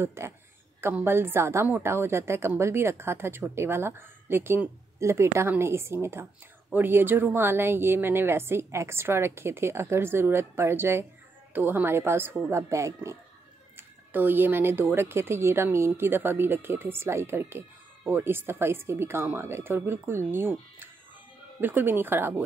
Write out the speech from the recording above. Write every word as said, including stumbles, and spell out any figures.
होता है। कंबल ज़्यादा मोटा हो जाता है, कंबल भी रखा था छोटे वाला, लेकिन लपेटा हमने इसी में था। और ये जो रुमाल हैं ये मैंने वैसे ही एक्स्ट्रा रखे थे, अगर ज़रूरत पड़ जाए तो हमारे पास होगा बैग में। तो ये मैंने दो रखे थे, ये रमीन की दफ़ा भी रखे थे सिलाई करके, और इस दफ़ा इसके भी काम आ गए थे और बिल्कुल न्यू, बिल्कुल भी नहीं ख़राब हुए।